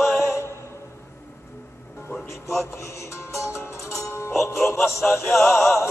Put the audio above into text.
Pueblito aquí, otro más allá.